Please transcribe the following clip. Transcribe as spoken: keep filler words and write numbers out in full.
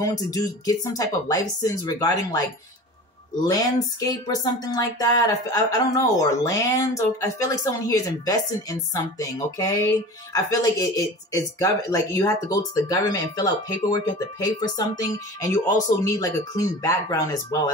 Going to do get some type of license regarding like landscape or something like that. I, I, I don't know, or land, or I feel like someone here is investing in something. Okay. I feel like it, it it's gov- like you have to go to the government and fill out paperwork. You have to pay for something, and you also need like a clean background as well.